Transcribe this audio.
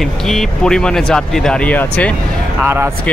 কি পরিমাণে যাত্রী দাঁড়িয়ে আছে। আর আজকে